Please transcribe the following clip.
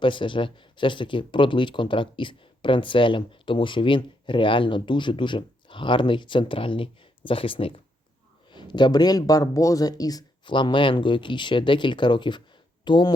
ПСЖ все ж таки продлить контракт із Пренселем, тому що він реально дуже-дуже гарний центральний захисник. Габріель Барбоза із Фламенго, який ще декілька років тому